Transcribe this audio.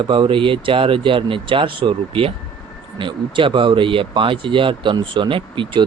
ભાવ રહ્યા 4400 રૂપિયા અને ઊંચા ભાવ રહ્યા 5375.